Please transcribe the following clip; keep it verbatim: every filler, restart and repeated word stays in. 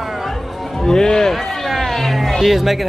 Yeah. She is making